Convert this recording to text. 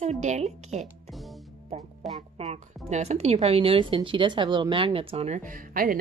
So delicate. Bonk, bonk, bonk. Now, something you're probably noticing, she does have little magnets on her. I did